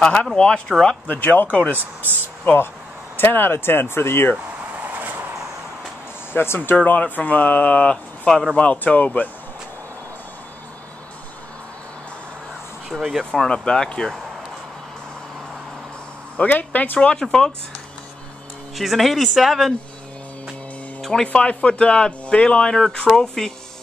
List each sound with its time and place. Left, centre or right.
0.0 s speech: centre
1.0 s speech: left
3.2 s speech: left
6.3 s speech: left
6.8 s speech: left
13.2 s speech: centre
16.3 s speech: left
17.0 s speech: centre
18.8 s speech: centre
21.0 s speech: centre